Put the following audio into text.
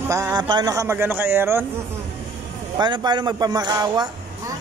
Paano ka magano kay Aaron? Paano magpamakawa?